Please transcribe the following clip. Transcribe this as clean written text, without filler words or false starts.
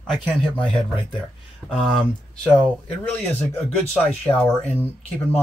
I can't hit my head right there. So it really is a good size shower, and keep in mind,